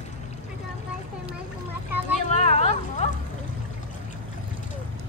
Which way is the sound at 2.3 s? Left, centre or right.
Centre.